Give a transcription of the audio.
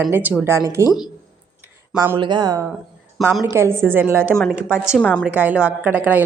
అండి చూడడానికి. మామూలుగా మామిడికాయల సీజన్లో అయితే మనకి పచ్చి మామిడికాయలు అక్కడక్కడ.